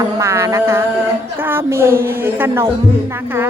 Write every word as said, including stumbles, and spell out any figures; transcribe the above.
มานะคะ ก็มีขนมนะคะ